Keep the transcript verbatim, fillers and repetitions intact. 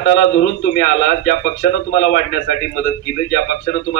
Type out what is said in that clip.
हाताला धरून तुम्ही आलात, ज्या पक्षानं तुम्हाला वाढण्यासाठी मदत केली, ज्या पक्षानं तुम्हाला.